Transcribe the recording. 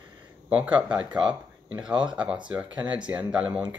Bon Cop, Bad Cop, une rare aventure canadienne dans le monde.